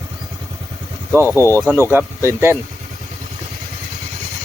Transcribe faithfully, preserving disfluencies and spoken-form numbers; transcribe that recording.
ก็โหสนุกครับ ตื่นเต้น